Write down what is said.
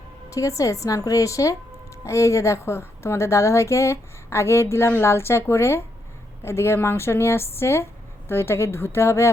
ঠিক আছে? স্নান করে এসে এই যে দেখো তোমাদের দাদাভাইকে আগে দিলাম লাল চা করে, এদিকে মাংস নিয়ে আসছে, তো এটাকে ধুতে হবে।